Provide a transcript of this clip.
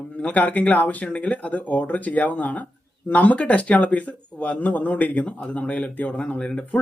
നിങ്ങൾക്ക് ആർക്കെങ്കിലും ആവശ്യമുണ്ടെങ്കിൽ അത് ഓർഡർ ചെയ്യാവുന്നതാണ്. നമുക്ക് ടെസ്റ്റ് ചെയ്യാനുള്ള പീസ് വന്നുകൊണ്ടിരിക്കുന്നു. അത് നമ്മുടെ കയ്യിലെത്തിയ ഉടനെ നമ്മൾ ഇതിന്റെ ഫുൾ